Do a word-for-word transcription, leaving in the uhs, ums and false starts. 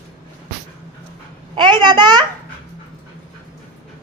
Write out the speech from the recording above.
এই দাদা।